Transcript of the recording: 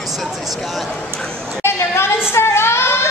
Sensei Scott. And they're running start.